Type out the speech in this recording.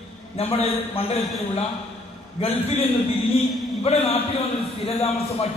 നമ്മുടെ മണ്ഡലത്തിലുള്ള ഗൾഫിൽ നിന്ന് പിരിഞ്ഞ് ഇവിടെ നാട്ടിൽ വന്ന് സ്ഥിരതാമസമാക്കി.